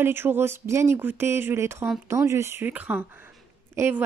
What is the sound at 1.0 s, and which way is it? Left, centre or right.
Speech, right.